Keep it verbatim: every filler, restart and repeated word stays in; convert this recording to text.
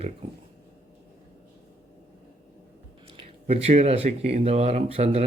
இருக்கும். விருச்சிக ராசிக்கு இந்த வாரம் சந்திரன்.